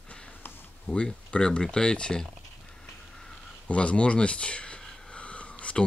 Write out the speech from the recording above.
Вы приобретаете возможность в том